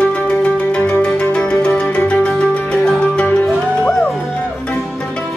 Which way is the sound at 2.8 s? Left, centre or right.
Centre.